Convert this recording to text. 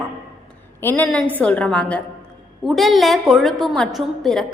என்னென்னு சொல்கிறேன் வாங்க. உடலில் கொழுப்பு மற்றும் பிற